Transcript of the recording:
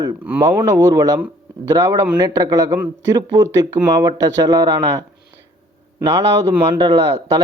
மௌன ஊர்வலம் திராவிட முன்னேற்றக் கழகம் திருப்பூர் தெற்கு மாவட்ட செயலாளரான 4வது மண்டல.